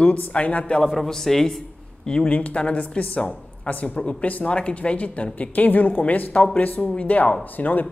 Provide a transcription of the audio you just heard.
Produtos aí na tela para vocês e o link está na descrição. Assim, o preço na hora que estiver editando, porque quem viu no começo tá o preço ideal, se não depois.